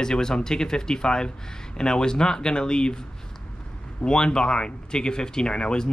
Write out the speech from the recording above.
It was on ticket 55, and I was not gonna leave one behind, ticket 59. I was